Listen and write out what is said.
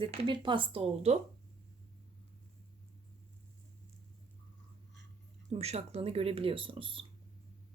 Lezzetli bir pasta oldu. Yumuşaklığını görebiliyorsunuz.